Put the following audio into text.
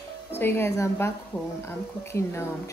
So you guys, I'm back home. I'm cooking now. I'm